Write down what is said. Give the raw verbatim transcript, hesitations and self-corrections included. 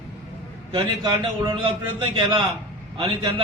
त्यांनी काढण्या उडवण्याचा प्रयत्न केला आणि त्यांना.